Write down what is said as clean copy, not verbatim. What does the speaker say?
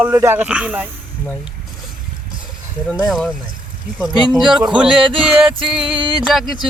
Already আগে থেকে নাই। নাই, সেটা নাই, আমার নাই, কি করবো? পিঞ্জর খুলে দিয়েছি, যা কিছু।